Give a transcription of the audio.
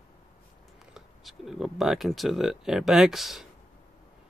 Just going to go back into the airbags.